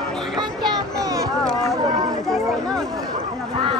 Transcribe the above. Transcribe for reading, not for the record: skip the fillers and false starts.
Anche a me.